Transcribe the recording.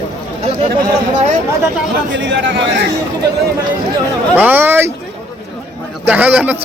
ভাই, দেখা যায় না।